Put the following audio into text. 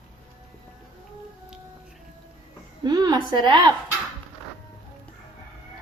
Masarap!